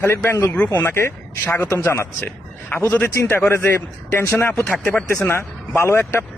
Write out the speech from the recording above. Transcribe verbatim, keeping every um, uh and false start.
নোয়াখালীর বেঙ্গল গ্রুপ ওনাকে স্বাগতম জানাচ্ছে। আপু যদি চিন্তা করে যে টেনশনে আপু থাকতে পারতেছে না, ভালো একটা।